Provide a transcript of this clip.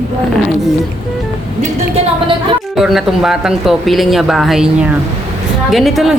Ay. Dito ka na manood. Sure na tong batang to, piling niya bahay niya. Ganito lang.